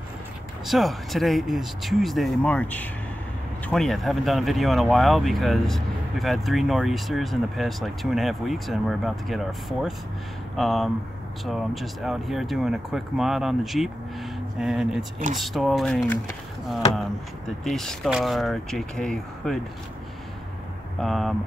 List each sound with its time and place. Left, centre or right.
0.7 s speech: centre
17.6 s speech: centre
21.0 s speech: centre